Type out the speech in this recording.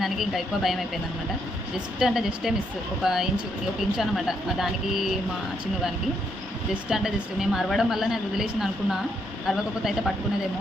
దానికి ఇంకా ఎక్కువ భయం అయిపోయింది అనమాట. జస్ట్ అంటే జస్టే మిస్, ఒక ఇంచు అనమాట దానికి మా చిన్నుగానికి. జస్ట్ అంటే జస్ట్ మేము అరవడం వల్లనే అది వదిలేసింది అనుకున్నా, అరవకపోతే అయితే పట్టుకునేదేమో.